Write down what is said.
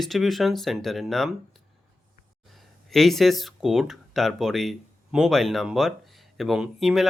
Distribution সেন্টারের নাম, HS code, তারপরে মোবাইল নাম্বার এবং ইমেল।